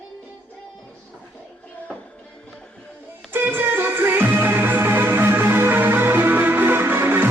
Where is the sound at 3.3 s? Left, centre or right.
Right.